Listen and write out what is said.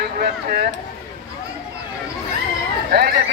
ঘুরাচ্ছে। এই যে।